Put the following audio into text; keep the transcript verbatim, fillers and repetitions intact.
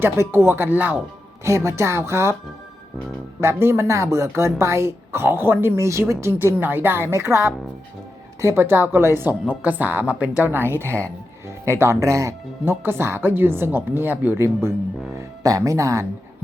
จะไปกลัวกันเล่า เทพเจ้าครับ แบบนี้มันน่าเบื่อเกินไป ขอคนที่มีชีวิตจริง ๆ หน่อยได้ไหมครับ เทพเจ้าก็เลยส่งนกกระสามาเป็นเจ้านายให้แทน ในตอนแรกนกกระสาก็ยืนสงบเงียบอยู่ริมบึง แต่ไม่นาน